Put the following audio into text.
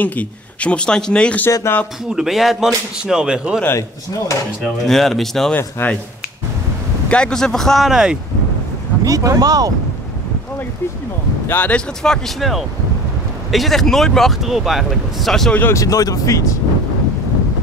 Als je hem op standje 9 zet, nou poeh, dan ben jij het mannetje te snel weg hoor, hé. Te snel weg. Snel weg. Ja, dan ben je snel weg, hey. Kijk eens even gaan, hé. Niet normaal. Wel lekker fietsje, man. Ja, deze gaat fucking snel. Ik zit echt nooit meer achterop eigenlijk. Sowieso, ik zit nooit op een fiets.